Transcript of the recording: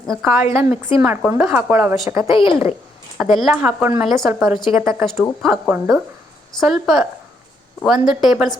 ಕಾಳನ್ನ ಮಿಕ್ಸಿ ಮಾಡಿಕೊಂಡು ಹಾಕೊಳ್ಳೋ ಅವಶ್ಯಕತೆ ಇಲ್ಲರಿ. ಅದೆಲ್ಲ ಹಾಕ್ಕೊಂಡ್ಮೇಲೆ ಸ್ವಲ್ಪ ರುಚಿಗೆ ತಕ್ಕಷ್ಟು ಉಪ್ಪು ಹಾಕ್ಕೊಂಡು ಸ್ವಲ್ಪ 1 ಟೇಬಲ್.